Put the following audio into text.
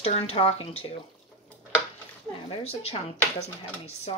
Stern talking to. Now there's a chunk that doesn't have any sauce.